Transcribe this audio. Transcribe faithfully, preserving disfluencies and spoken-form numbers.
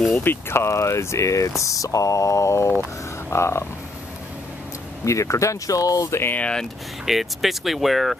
Because it's all um, media credentialed, and it's basically where